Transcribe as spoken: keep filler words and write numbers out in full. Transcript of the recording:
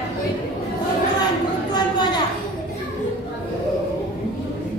Group one, group one.